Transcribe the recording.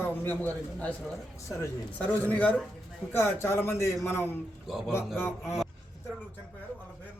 మీ అమ్మగారు నాగేశ్వర గారు, సరోజిని గారు, ఇంకా చాలామంది మనం ఇతరులు చనిపోయారు. వాళ్ళ పేర్లు.